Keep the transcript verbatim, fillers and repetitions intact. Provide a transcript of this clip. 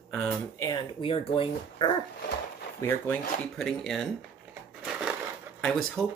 Um, and we are going, we are going to be putting in, I was hoping